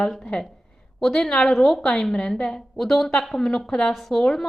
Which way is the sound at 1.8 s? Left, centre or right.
Centre.